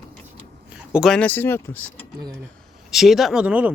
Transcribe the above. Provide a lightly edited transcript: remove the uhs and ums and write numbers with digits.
O kaynağı siz mi yaptınız? Ne kaynağı? Şeyi de atmadın oğlum.